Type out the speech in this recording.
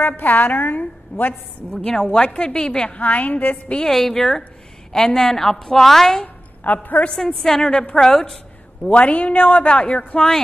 A pattern, what could be behind this behavior, and then apply a person-centered approach. What do you know about your client?